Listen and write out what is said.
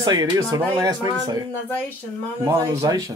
Say it is, so don't ask me to say it. Monetization. Monetization.